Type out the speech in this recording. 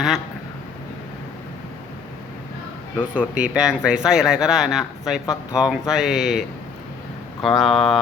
ฮะ ดูสูตรตีแป้งใส่ไส้อะไรก็ได้นะไส้ฟักทองไส้ คอ